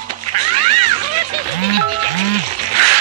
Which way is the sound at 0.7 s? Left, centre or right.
Right.